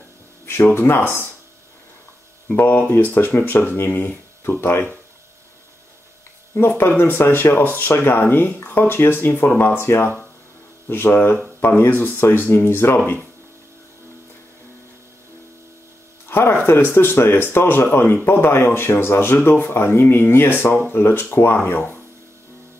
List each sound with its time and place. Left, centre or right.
0.5 s speech: left
2.4 s speech: left
7.0 s speech: left
16.3 s speech: left